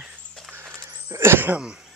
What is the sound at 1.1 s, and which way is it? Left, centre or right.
Speech, right.